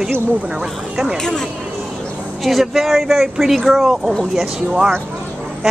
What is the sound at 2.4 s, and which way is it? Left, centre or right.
Speech, centre.